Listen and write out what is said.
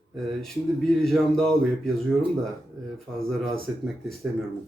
Şimdi bir ricam daha oluyor. Hep yazıyorum da fazla rahatsız etmek de istemiyorum.